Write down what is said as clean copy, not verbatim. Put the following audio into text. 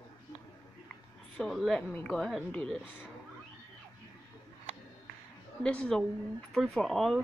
So let me go ahead and do this. This is a free for all.